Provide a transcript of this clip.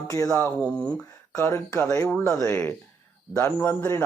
மாற்றியதாகவும் கருக்கதை உள்ளது. தன்வந்திரி.